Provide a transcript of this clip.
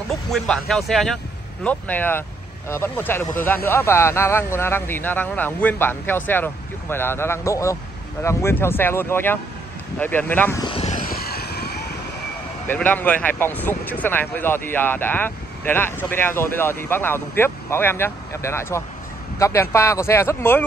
Đúc nguyên bản theo xe nhá. Lốp này là vẫn còn chạy được một thời gian nữa. Và na răng của na răng thì na răng nó là nguyên bản theo xe rồi, chứ không phải là na răng độ đâu, na răng nguyên theo xe luôn các bác nhá. Đấy, biển 15. Biển 15 người Hải Phòng sử dụng chiếc xe này. Bây giờ thì đã để lại cho bên em rồi. Bây giờ thì bác nào dùng tiếp báo em nhé, em để lại cho. Cặp đèn pha của xe rất mới luôn.